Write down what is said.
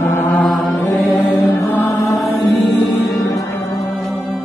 Ave Maria.